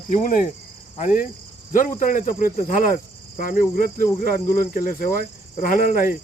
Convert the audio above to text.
येऊ नये आणि जर उतरण्याचा प्रयत्न झालाच तर आम्ही उग्रातले उग्र आंदोलन केल्याशिवाय राहणार नाही.